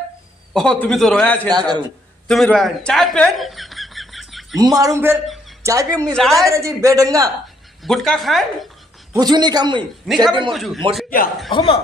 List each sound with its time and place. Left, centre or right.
0.5 s a man's voice: centre
2.2 s chuckle: centre
4.6 s a man's voice: centre
6.1 s a man's voice: centre
6.4 s a man's voice: centre
7.8 s a man's voice: centre
9.1 s a man's voice: centre
10.0 s a man's voice: centre
11.5 s speech: centre